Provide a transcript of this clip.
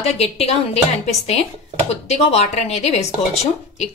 బాగా గట్టిగా ఉంది అనిపిస్తే కొద్దిగా వాటర్ అనేది వేసుకోవచ్చు.